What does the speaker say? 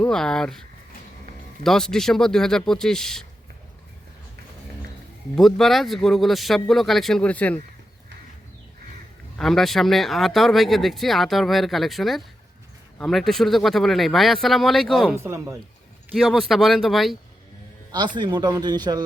আর 10 December 2025 বুধবার আজ গরুগুলো সবগুলো কালেকশন করেছেন। আমরা সামনে আতাউর ভাইকে দেখছি, আতাউর ভাইয়ের কালেকশনের আমরা একটু শুরুতে কথা বলে নাই। ভাই আসসালামু আলাইকুম। সালাম ভাই। কি অবস্থা বলেন তো ভাই? আছি মোটামুটি ইনশাল্লাহ।